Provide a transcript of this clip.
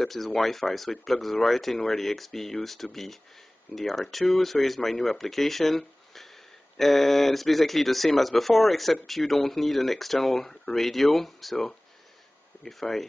Is Wi-Fi, so it plugs right in where the XBee used to be in the R2. So here's my new application, and it's basically the same as before, except you don't need an external radio. So if I